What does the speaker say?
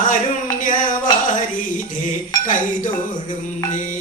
കാരുണ്യവാരിധേ കൈതോഴുന്നേ.